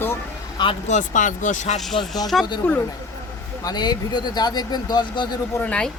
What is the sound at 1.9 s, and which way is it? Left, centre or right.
Speech, left.